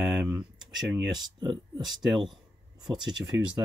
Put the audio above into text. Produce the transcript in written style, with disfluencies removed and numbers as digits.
Showing you a still footage of who's there.